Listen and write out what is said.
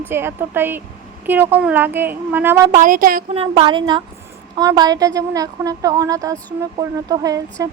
যে এতটাই কীরকম লাগে, মানে আমার বাড়িটা এখন আর বাড়ি না, আমার বাড়িটা যেমন এখন একটা অনাথ আশ্রমে পরিণত হয়েছে।